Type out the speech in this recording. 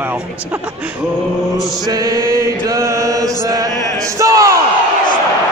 Wow. Oh, say does that star!